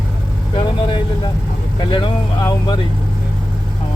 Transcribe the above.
വേറെ ഒന്നും അറിയില്ലല്ലോ. കല്യാണം ആവുമ്പോൾ അറിയിക്കും.